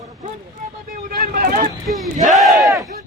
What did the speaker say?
छत्रपती उदयन महाराज की जय.